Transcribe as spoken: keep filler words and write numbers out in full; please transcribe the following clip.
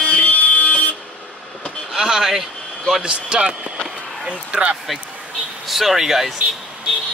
I got stuck in traffic. Sorry guys.